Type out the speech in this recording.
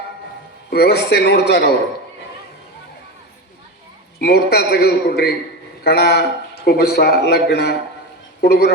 ವ್ಯವಸ್ಥೆ ನೋಡ್ತಾರೆ ಅವರು. ಮುಹೂರ್ತ ತೆಗೆದು ಕೊಡ್ರಿ, ಕಣ, ಕುಬಸ, ಲಗ್ನ, ಹುಡುಗರು.